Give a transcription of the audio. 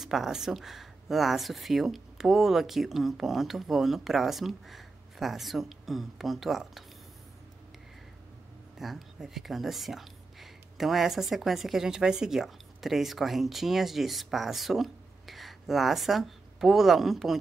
Espaço, laço o fio, pulo aqui um ponto, vou no próximo, faço um ponto alto. Tá? Vai ficando assim, ó. Então, é essa sequência que a gente vai seguir, ó. 3 correntinhas de espaço, laça, pula um pontinho.